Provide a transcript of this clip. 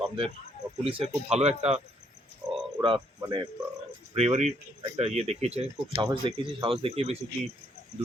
আমাদের পুলিশের খুব ভালো একটা ওরা মানে ব্রেভারির একটা ইয়ে দেখিয়েছে, খুব সাহস দেখিয়েছে। সাহস দেখিয়ে বেসিক্যালি।